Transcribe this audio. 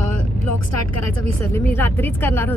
Blog start करायचा विसरले, मी रात्रीच करणार.